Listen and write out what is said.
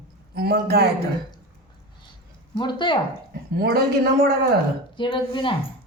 मग काय तर. मोडतोय. मोडेल की न मोडायला झालं. चिडत बी नाही.